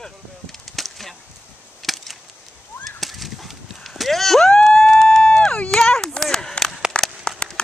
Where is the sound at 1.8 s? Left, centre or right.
Centre.